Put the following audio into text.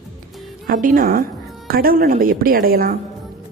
அப்படின்னா கடவுளை நம்ம எப்படி அடையலாம்?